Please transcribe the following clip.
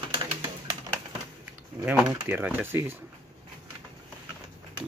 Vemos tierra chasis.